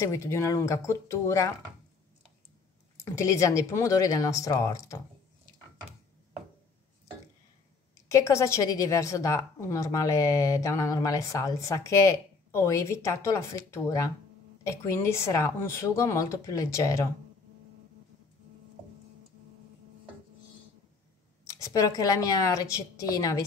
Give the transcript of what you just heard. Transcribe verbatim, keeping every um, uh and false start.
Seguito di una lunga cottura utilizzando i pomodori del nostro orto. Che cosa c'è di diverso da un normale, da una normale salsa? Che ho evitato la frittura e quindi sarà un sugo molto più leggero. Spero che la mia ricettina vi